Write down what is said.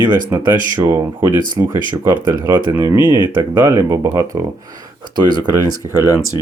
На те, що ходять слухи, що Картель грати не вміє і так далі, бо багато хто із українських альянсів.